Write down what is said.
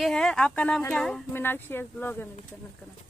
ये है, आपका नाम क्या है? मीनाक्षी एस ब्लॉग है मेरे चैनल का नाम।